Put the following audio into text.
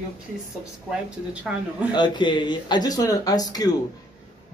Please subscribe to the channel. Okay, I just want to ask you.